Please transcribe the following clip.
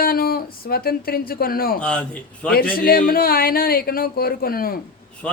స్వతంత్రించుకొనును. అది యెరూషలేమును ఆయన ఇకను కోరుకొనును.